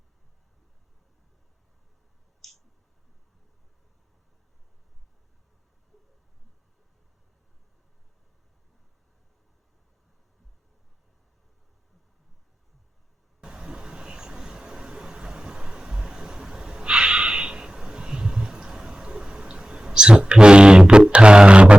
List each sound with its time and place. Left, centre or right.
2.4 s clicking: centre
13.4 s vehicle: centre
21.1 s a sound: centre